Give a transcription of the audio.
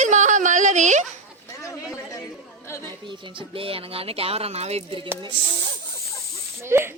మళ్ళీ. Happy friendship day అనగానే camera నా వైపు తిరిగింది.